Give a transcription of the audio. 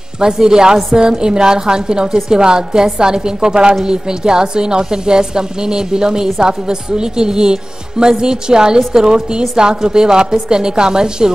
वज़ीर आज़म इमरान खान के नोटिस के बाद गैस सारिफीन को बड़ा रिलीफ मिल गया। सुई northern gas company ने बिलों में इजाफी वसूली के लिए मजीद 46 करोड़ 30 लाख रुपए वापस करने का अमल शुरू।